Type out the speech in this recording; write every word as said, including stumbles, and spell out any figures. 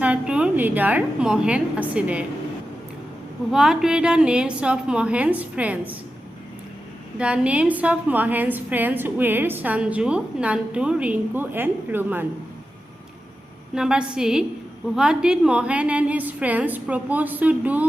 Leader Mahen আছিলে। What were the names of Mohen's friends? The names of Mohen's friends were Sanju, Nantu, Rinku and Roman. Number C. What did Mohen and his friends propose to do?